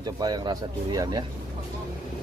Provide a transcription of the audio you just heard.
Coba yang rasa durian ya.